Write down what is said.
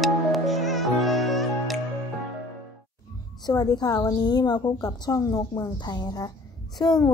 สวัสดีค่ะ วันนี้มาพบกับช่องนกเมืองไทยนะคะ ซึ่ง